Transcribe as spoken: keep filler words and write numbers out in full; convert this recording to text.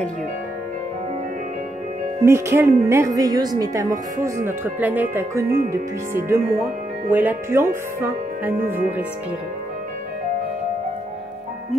Lieu. Mais quelle merveilleuse métamorphose notre planète a connue depuis ces deux mois où elle a pu enfin à nouveau respirer.